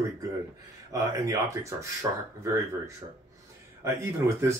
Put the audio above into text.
Good. And the optics are sharp, very, very sharp. Even with this